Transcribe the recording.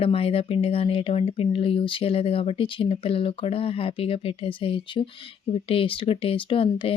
మైదా పిండి కానీ ఎటువంటి పిండిలు యూజ్ చేయలేదు కాబట్టి చిన్నపిల్లలు కూడా హ్యాపీగా పెట్టేసేయచ్చు. ఇవి టేస్ట్కి టేస్ట్ అంతే.